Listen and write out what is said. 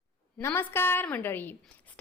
नमस्कार मंडळी.